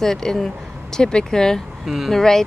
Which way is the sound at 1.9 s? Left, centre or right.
Centre.